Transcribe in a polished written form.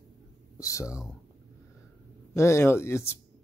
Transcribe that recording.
So, you know, it's